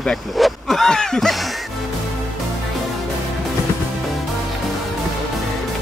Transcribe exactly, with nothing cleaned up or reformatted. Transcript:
Backflip.